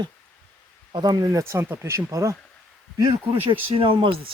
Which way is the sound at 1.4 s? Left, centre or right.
Right.